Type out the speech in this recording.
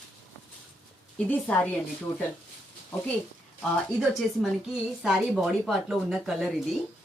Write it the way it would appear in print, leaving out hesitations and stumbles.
ఇది శారీ అండి total. Okay, ఇది వచ్చేసి మనకి శారీ బాడీ పార్ట్ లో ఉన్న కలర్ ఇది.